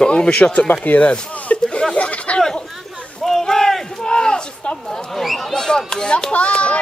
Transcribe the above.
Got a lovely shot at back of your head. Just stand there. Knock on.